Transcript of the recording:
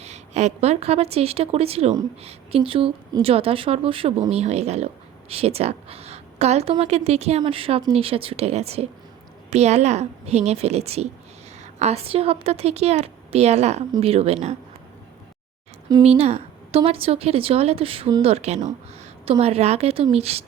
একবার খাবার চেষ্টা করেছিলাম, কিন্তু যথাসর্বস্ব বমি হয়ে গেল। সে যাক, কাল তোমাকে দেখে আমার সব নেশা ছুটে গেছে। পেয়ালা ভেঙে ফেলেছি। আসছে হপ্তা থেকে আর পেয়ালা বিরোবে না। মিনা, তোমার চোখের জল এত সুন্দর কেন? তোমার রাগ এত মিষ্টি।